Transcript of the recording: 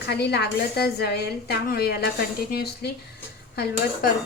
खाली लागलं तर जळेल, त्यामुळे याला कंटिन्युअसली हलवत.